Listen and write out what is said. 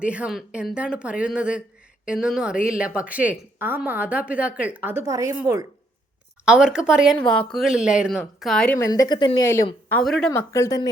അദ്ദേഹം എന്താണ് പറയുന്നത് എന്നൊന്നും അറിയില്ല. പക്ഷേ ആ മാതാപിതാക്കൾ അത് പറയുമ്പോൾ അവർക്ക് പറയാൻ വാക്കുകളില്ലായിരുന്നു. കാര്യം എന്തൊക്കെ തന്നെയായാലും അവരുടെ മക്കൾ തന്നെ.